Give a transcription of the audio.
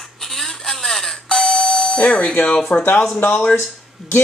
Choose a letter. There we go. For $1,000,